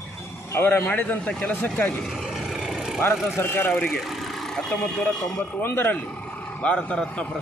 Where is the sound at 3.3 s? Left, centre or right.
Left.